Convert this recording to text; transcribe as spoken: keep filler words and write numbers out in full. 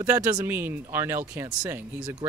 But that doesn't mean Arnel can't sing. He's a great